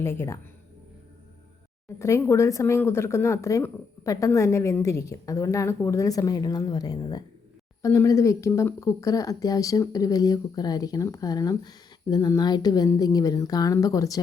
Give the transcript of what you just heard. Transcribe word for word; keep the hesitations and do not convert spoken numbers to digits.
ഇടാം. എത്രയും കൂടുതൽ സമയം കുതിർക്കുന്നോ അത്രയും പെട്ടെന്ന് തന്നെ വെന്തിരിക്കും. അതുകൊണ്ടാണ് കൂടുതൽ സമയം ഇടണമെന്ന് പറയുന്നത്. അപ്പം നമ്മളിത് വെക്കുമ്പം കുക്കർ അത്യാവശ്യം ഒരു വലിയ കുക്കറായിരിക്കണം. കാരണം ഇത് നന്നായിട്ട് വെന്തിങ്ങി വരും. കാണുമ്പോൾ കുറച്ച്.